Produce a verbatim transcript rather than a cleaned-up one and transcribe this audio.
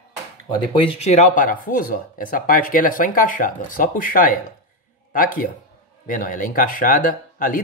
Ó, depois de tirar o parafuso, ó, essa parte aqui ela é só encaixada, ó, só puxar ela. Tá aqui, ó. Vendo? Ela é encaixada ali.